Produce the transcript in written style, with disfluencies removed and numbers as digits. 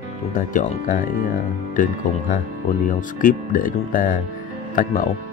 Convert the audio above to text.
Chúng ta chọn cái trên cùng ha, Union Skip để chúng ta tách mẫu.